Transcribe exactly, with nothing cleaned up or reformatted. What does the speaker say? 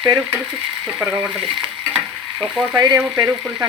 పెరుగు పులుసు సూపర్గా ఉంటుంది. ఒక్కో సైడ్ ఏమో పెరుగు పులుసు.